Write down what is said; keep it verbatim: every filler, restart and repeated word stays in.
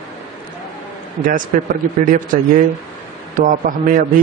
Gas paper की P D F चाहिए तो आप हमें अभी।